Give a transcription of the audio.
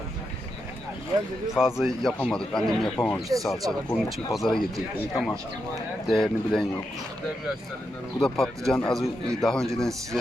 Fazla yapamadık. Annem yapamamıştı salçalık. Onun için pazara getirdik dedik ama değerini bilen yok. Bu da patlıcan, daha önceden size.